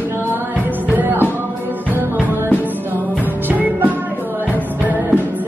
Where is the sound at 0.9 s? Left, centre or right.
Right.